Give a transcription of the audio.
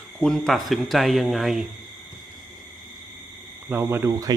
คุณตัดสินใจยังไง เรามาดูข